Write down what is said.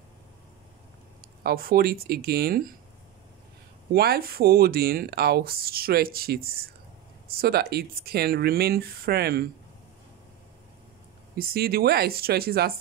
I'll fold it again. While folding, I'll stretch it so that it can remain firm. You see, the way I stretch is as